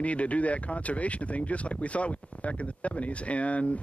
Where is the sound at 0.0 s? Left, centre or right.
Left.